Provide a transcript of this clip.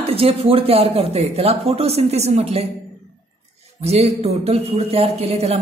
जे food तयार करते त्याला फोटोसिंथेसिस म्हटले. म्हणजे टोटल फूड तयार केले त्याला.